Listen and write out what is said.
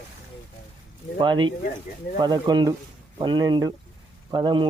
10, 11, 12, 13.